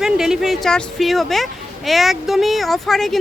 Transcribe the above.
Delivery charge free হবে, একদমই অফারে।